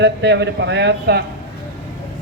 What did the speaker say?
നേരത്തെ അവർ പറയാത്ത.